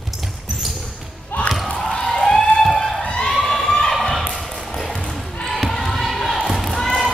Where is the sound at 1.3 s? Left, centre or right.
Left.